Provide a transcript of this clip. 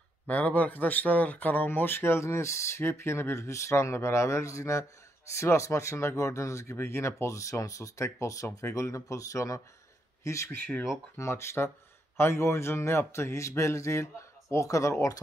Merhaba arkadaşlar, kanalıma hoş geldiniz. Yepyeni bir hüsranla beraberiz yine. Sivas maçında gördüğünüz gibi yine pozisyonsuz. Tek pozisyon Feghouli'nin pozisyonu. Hiçbir şey yok maçta. Hangi oyuncunun ne yaptığı hiç belli değil. O kadar orta.